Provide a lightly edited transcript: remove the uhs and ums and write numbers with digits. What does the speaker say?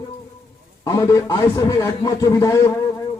আমাদের আইএসএফ এর একমাত্র বিধায়ক।